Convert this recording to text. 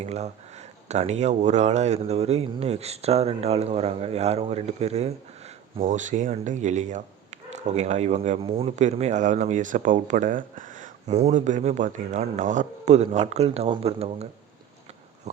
ஓகேங்களா? தனியாக ஒரு ஆளாக இருந்தவர் இன்னும் எக்ஸ்ட்ரா 2 ஆளுங்க வராங்க. யார் அவங்க 2 பேர்? மோசே அண்டு எலியா. ஓகேங்களா? இவங்க 3 பேருமே, அதாவது நம்ம ஏசப்பா உட்பட 3 பேருமே பார்த்தீங்கன்னா 40 நாட்கள் தவம் இருந்தவங்க.